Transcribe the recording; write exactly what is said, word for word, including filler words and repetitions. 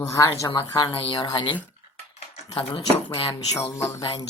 Harca makarna yiyor Halil. Tadını çok beğenmiş olmalı bence.